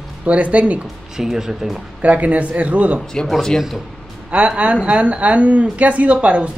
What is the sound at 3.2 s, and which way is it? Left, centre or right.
Speech, centre.